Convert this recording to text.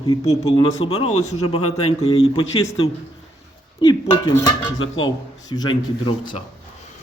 І попелу насобиралось вже багатенько, я її почистив і потім заклав свіженькі дровця.